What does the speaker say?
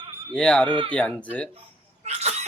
A65.